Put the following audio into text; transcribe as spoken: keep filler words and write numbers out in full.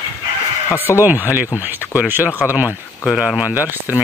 Ассалому алейкум, ютуб көрүүчүлөр, кадырман көрөрмандар, сиздер.